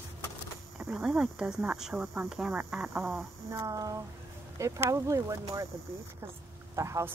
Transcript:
It really like does not show up on camera at all. No, it probably would more at the beach because the house.